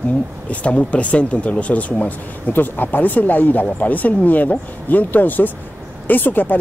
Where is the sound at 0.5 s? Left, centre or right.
Centre.